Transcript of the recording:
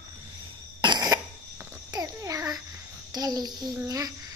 Telur kelikinya.